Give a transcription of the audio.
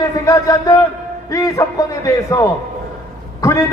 생각하지 않는 이 정권에 대해서 군인.